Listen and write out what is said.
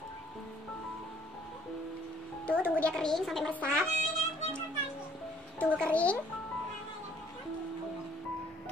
Tuh, tunggu dia kering sampai meresap. Tunggu kering.